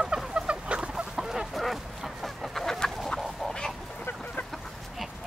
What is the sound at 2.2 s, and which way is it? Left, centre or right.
Chicken, centre.